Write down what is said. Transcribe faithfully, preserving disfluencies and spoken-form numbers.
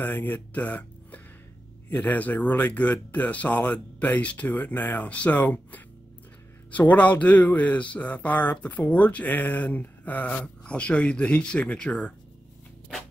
It uh, it has a really good uh, solid base to it now. So, so what I'll do is uh, fire up the forge, and uh, I'll show you the heat signature.